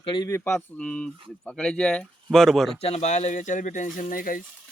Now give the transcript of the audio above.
कळी बी पाच पकडायची आहे. बरं बरं त्याच्यानं बायाला याच्याला बी टेन्शन नाही काहीच.